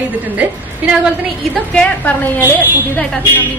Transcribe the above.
ചെയ്തിട്ടുണ്ട്. പിന്നെ അതുപോലെ തന്നെ ഇതൊക്കെ പറഞ്ഞു കഴിഞ്ഞാൽ പുതിയതായിട്ട് അച്ഛനും അമ്മയും